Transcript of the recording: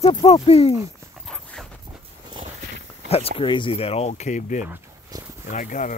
It's a puppy! That's crazy, that all caved in. And I got it.